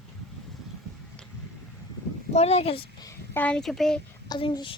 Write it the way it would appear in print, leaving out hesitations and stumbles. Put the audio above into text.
Bu arada arkadaşlar, yani köpeği az önce.